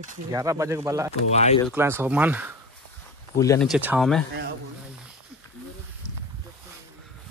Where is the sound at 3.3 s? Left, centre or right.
Centre.